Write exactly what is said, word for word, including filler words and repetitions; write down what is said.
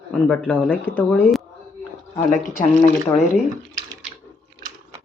ಒಂದು ಬಟ್ಲು ಅವಲಕ್ಕಿ ತೊಗೊಳ್ಳಿ. ಅವಲಕ್ಕಿ ಚೆನ್ನಾಗಿ ತೊಳೀರಿ.